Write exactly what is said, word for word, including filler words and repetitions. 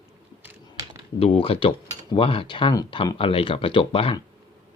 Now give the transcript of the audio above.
ดูกระจกว่าช่างทำอะไรกับกระจกบ้าง